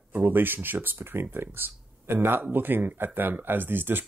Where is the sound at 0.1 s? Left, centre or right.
Right.